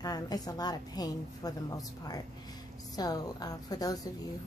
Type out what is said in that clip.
It's a lot of pain for the most part. So for those of you